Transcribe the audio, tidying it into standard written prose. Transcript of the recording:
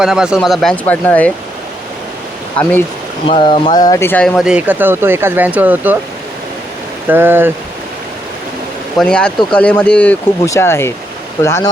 लहानपणापासून माझा bench partner आहे. आम्ही मराठी शाळेमध्ये एकत्र होतो, एकाच बेंचवर होतो. तर पण यात तो कलेमध्ये खूप हुशार आहे. तो लहान.